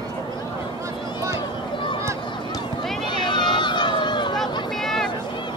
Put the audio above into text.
Win it, Aiden. Go, Premier.